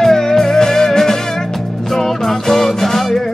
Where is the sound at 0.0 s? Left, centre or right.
Centre.